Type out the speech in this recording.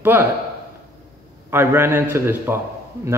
But I ran into this bum.